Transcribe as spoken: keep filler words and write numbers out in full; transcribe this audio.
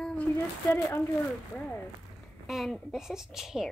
She just said it under her breath. And this is Cherry.